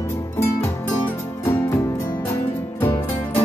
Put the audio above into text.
(no speech)